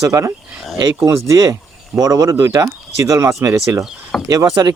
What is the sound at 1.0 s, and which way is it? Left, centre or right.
Speech, right.